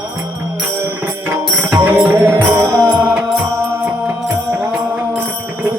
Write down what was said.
Jai Jai Ram.